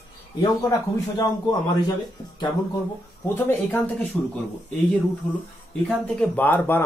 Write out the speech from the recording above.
এই অঙ্কটা খুবই সোজা অঙ্ক আমার হিসাবে। কেমন করব? প্রথমে এখান থেকে শুরু করব। এই যে রুট হলো, এখান থেকে বারবার।